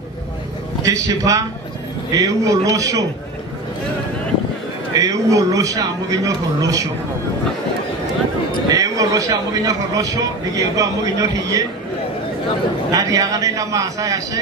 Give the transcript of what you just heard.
Kishipa eewuo olosho, eewuo olosho amu kinyor olosho. Eewuo olosho amu kinyor olosho, nikietuo amu kinyor iyie. Natiaka ntae le Maasai ashe.